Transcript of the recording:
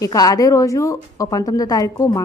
ఇక అదే రోజు 19వ తారీఖు.